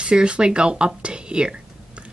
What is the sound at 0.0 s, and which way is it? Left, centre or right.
Speech, right.